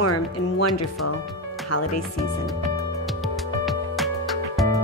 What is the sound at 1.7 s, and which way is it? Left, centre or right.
Speech, left.